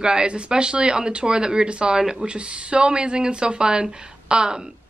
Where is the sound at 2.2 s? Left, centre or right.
Right.